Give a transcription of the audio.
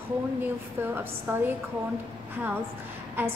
Whole new field of study called health as.